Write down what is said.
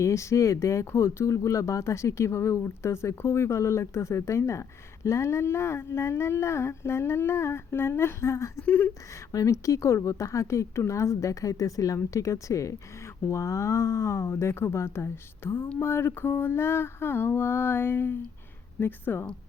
এসে দেখো চুলগুলা বাতাসে কিভাবে উঠতেছে, খুবই ভালো লাগতেছে, তাই না? লা লা লা লা লা লা লা লা লা লা লা লা। মানে আমি কি করব, তাহাকে একটু নাচ দেখাইতেছিলাম, ঠিক আছে? ওয়াও, দেখো বাতাস তোমার খোলা হাওয়ায়, দেখছো?